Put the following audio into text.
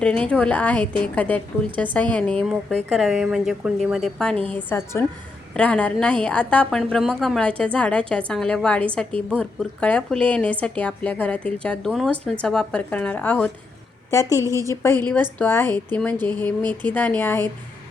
Drainage hole आहे ते एखाद्या टूलच्या साह्याने मोकळे करावे, म्हणजे कुंडीमध्ये पाणी हे साचून राहणार नाही. आता आपण ब्रह्मकमळाच्या झाडाच्या चांगल्या वाढीसाठी, भरपूर कळ्या फुले येण्यासाठी आपल्या घरातील ज्या दोन वस्तूंचा वापर करणार आहोत त्यातील ही जी पहिली वस्तू आहे ती म्हणजे हे मेथीदाणे आहेत.